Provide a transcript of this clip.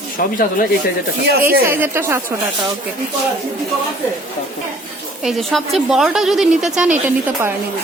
সবই 700 না, এই সাইজেরটা। এই সাইজেরটা 700 টাকা। ওকে, এই যে সবচেয়ে বড়টা যদি নিতে চান এটা নিতে পারেন। এই যে।